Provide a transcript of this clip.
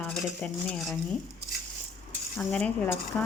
രാവിലെ തന്നെ ഇറങ്ങി. അങ്ങനെ കിളക്കാൻ.